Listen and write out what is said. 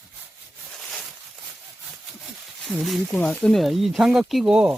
우리 일꾼, 은혜야, 이 장갑 끼고.